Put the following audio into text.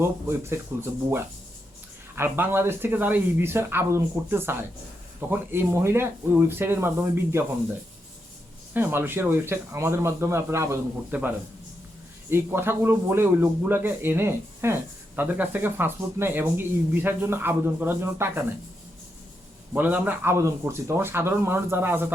Website খুলছে বুয়া। আর বাংলাদেশ থেকে যারা ই ভিসার আবেদন করতে চায়, তখন এই মহিলা ওই ওয়েবসাইটের মাধ্যমে বিজ্ঞাপন দেয়, হ্যাঁ, মালয়েশিয়ার ওয়েবসাইট, আমাদের মাধ্যমে আপনারা আবেদন করতে পারেন। এই কথাগুলো বলে ওই লোকগুলোকে এনে, হ্যাঁ, তাদের কাছ থেকে পাসপোর্ট নেয় এবং কি ই ভিসার জন্য আবেদন করার জন্য টাকা নেয়, বলে যে আমরা আবেদন করছি। তখন সাধারণ মানুষ যারা আছে।